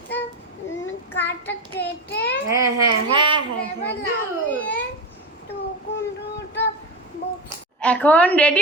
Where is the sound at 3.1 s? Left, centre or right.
Centre.